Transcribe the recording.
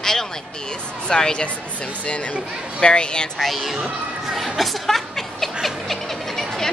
I don't like these. Sorry, Jessica Simpson. I'm very anti you. I'm sorry. I can't.